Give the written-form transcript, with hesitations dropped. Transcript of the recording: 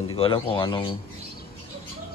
Hindi ko alam kung anong.